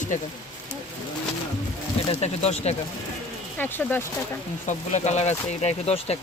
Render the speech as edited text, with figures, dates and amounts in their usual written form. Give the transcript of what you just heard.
টাকা। এটা হচ্ছে 110 টাকা। 110 টাকা। সবগুলো কালার আছে। এটা 110 টাকা।